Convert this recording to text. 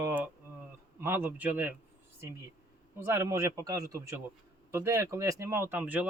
Мало бджоли в сім'ї. Ну, зараз, може, я покажу ту бджолу. Тоді, коли я знімав, там бджола.